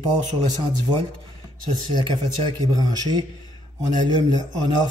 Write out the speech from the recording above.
Part sur le 110 volts. Ça, c'est la cafetière qui est branchée. On allume le on-off.